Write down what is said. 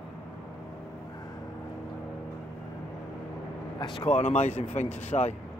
That's quite an amazing thing to say.